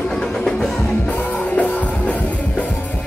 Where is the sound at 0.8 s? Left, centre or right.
Left.